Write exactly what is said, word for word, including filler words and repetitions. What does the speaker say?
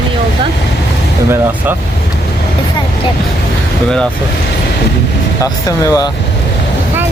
Yoldan. Ömer Asaf. Efendim. Ömer Asaf. Bugün Akşam.